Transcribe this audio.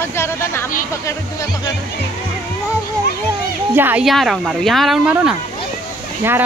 जा रहा था, नाम नहीं पकड़ रही थी, मैं पकड़ रही थी। यहाँ यहाँ राउंड मारो, यहाँ राउंड मारो ना, यहाँ।